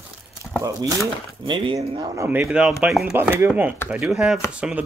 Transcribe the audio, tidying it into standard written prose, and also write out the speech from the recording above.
But maybe, I don't know, maybe that'll bite me in the butt, maybe it won't. But I do have some of the